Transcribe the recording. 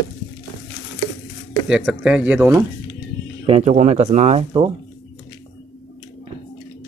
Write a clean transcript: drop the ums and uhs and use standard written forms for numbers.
देख सकते हैं ये दोनों पेंचों को हमें कसना है। तो।